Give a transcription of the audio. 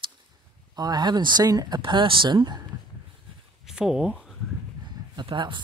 I haven't seen a person for about